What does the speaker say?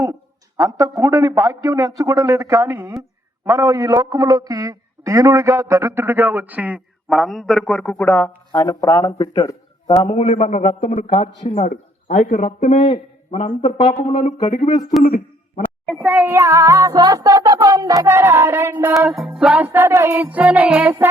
అంత కూడని భాగ్యం ఎంచకూడలేదు. కానీ మనం ఈ లోకంలోకి దీనుడిగా దరిద్రుడిగా వచ్చి మనందరి కొరకు కూడా ఆయన ప్రాణం పెట్టాడు. తన అమూల్యమైన రక్తమును కార్చిన్నాడు. ఆ యొక్క రక్తమే మనందరి పాపములను కడిగి వేస్తున్నది. యేసయ్యా. స్వస్థత పొందగరారండు, స్వస్థత ఇచ్చును.